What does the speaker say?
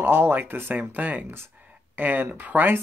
All like the same things. And price